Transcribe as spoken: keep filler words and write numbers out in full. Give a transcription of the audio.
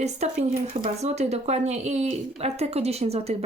sto pięćdziesiąt chyba złotych dokładnie, i, a tylko dziesięć złotych.